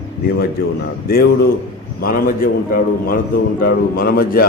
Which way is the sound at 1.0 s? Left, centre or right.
Left.